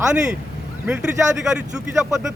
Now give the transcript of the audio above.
आणि मिलिटरीचे अधिकारी चुकीच्या पद्धती.